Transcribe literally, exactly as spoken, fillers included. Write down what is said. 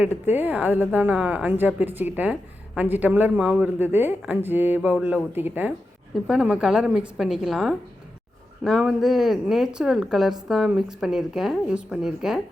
எடுத்து அதில் தான் நான் அஞ்சாக பிரிச்சுக்கிட்டேன். அஞ்சு டம்ளர் மாவு இருந்தது, அஞ்சு பவுலில் ஊற்றிக்கிட்டேன். இப்போ நம்ம கலரை மிக்ஸ் பண்ணிக்கலாம். நான் வந்து நேச்சுரல் கலர்ஸ் தான் மிக்ஸ் பண்ணியிருக்கேன், யூஸ் பண்ணியிருக்கேன்.